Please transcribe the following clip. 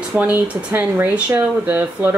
20 to 10 ratio, the